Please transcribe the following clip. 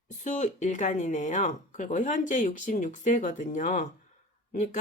수일간이네요. 그리고 현재 66세거든요. 그러니까